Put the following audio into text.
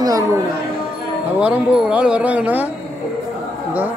அது வரும்போது ஒரு ஆள் வர்றாங்கன்னா இந்த.